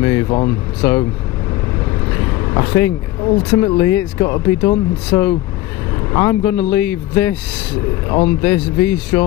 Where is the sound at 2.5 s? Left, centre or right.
Centre.